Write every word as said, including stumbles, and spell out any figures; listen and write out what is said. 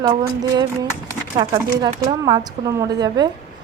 লবণ দিয়ে আমি ঢাকা দিয়ে রাখলাম, মাছগুলো মরে যাবে।